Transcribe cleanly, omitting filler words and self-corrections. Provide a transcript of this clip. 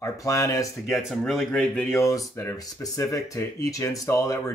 Our plan is to get some really great videos that are specific to each install that we're